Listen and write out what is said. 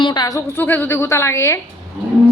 মোটা চোখে যদি গুতা লাগে।